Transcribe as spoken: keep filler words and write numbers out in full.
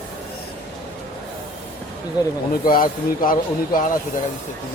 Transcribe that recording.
কি জরিমানা? উনি কয় আর তুমি কয় আর- উনি কয় আড়াইশো টাকা দিচ্ছে তুমি।